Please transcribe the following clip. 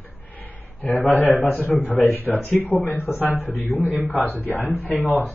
Was ist nun für welche der Zielgruppen interessant? Für die jungen Imker, also die Anfänger.